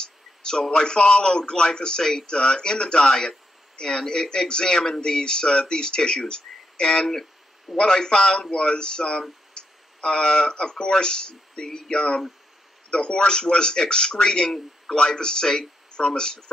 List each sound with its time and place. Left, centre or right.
0.4 s a sound: left
0.7 s speech: left
6.9 s speech: centre
7.7 s speech: left
9.5 s a sound: left
10.5 s speech: left